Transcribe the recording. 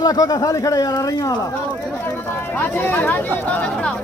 کھوکھا خالی کھڑے یار، رہیاں والا۔